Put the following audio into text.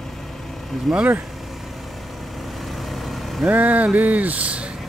His mother. And these